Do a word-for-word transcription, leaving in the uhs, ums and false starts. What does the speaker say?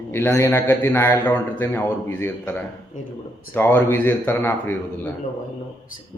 ಇಲ್ಲಾಂದ್ರೆ ಏನಾಕತಿ, ನಾ ಎಲ್ಲರ ಹೊಂಟಿರ್ತೇನೆ, ಅವ್ರು ಬ್ಯುಸಿ ಇರ್ತಾರೆ. ಇರ್ಲಿ ಬಿಡು. ಅಥವಾ ಅವ್ರು ಬ್ಯುಸಿ ಇರ್ತಾರೆ, ನಾ ಫ್ರೀ ಇರೋದಿಲ್ಲ. ಇಲ್ಲವ, ಇಲ್ಲವ.